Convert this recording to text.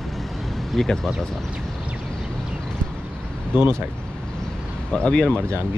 ये कस्बा था सारा, दोनों साइड। और अभी अलमरजान की।